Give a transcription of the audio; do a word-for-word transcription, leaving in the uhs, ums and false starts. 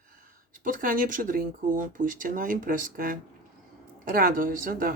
Spotkanie przy drinku, pójście na imprezkę, radość,